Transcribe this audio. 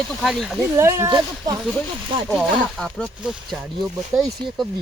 તું ખાલી. લઈને આવ્યો તો પાછું તો ભાજી. આપણે પેલો ચાડીઓ બતાવી છે કે.